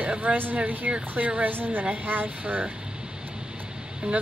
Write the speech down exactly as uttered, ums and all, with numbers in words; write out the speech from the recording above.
Of resin over here, clear resin that I had for another.